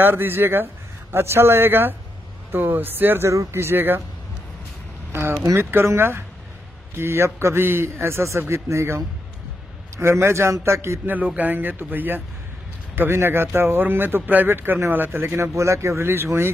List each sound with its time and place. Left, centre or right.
0.0 s speech: right
3.3 s a man's voice: right
5.6 s a man's voice: right
11.1 s speech: right
15.5 s a man's voice: right